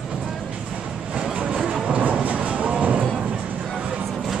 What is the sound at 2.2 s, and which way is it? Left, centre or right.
Music, right.